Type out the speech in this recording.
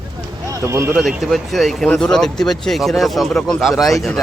তো বন্ধুরা দেখতে পাচ্ছ এখানে সব রকম প্রাইজ।